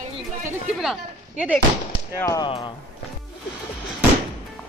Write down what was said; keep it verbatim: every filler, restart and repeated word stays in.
चल इसकी बना, ये देख। या।